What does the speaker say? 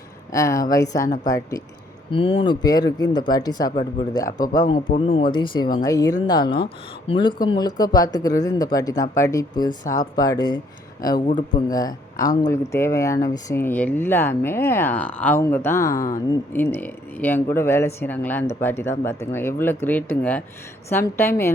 வயசான பாட்டி. 3 பேருக்கு இந்த பாட்டி சாப்பாடு போடுது. அப்பப்போ அவங்க பொண்ணு உதவி செய்வாங்க. இருந்தாலும் முழுக்க முழுக்க பார்த்துக்கிறது இந்த பாட்டி தான். படிப்பு, சாப்பாடு, உடுப்புங்க, அவங்களுக்கு தேவையான விஷயம் எல்லாமே அவங்க தான். என் கூட வேலை செய்கிறாங்களா அந்த பாட்டி தான் பார்த்துக்கணும். எவ்வளோ கிரேட்டுங்க. சம்டைம்.